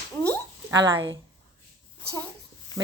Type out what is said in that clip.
นี่ อะไร ใช่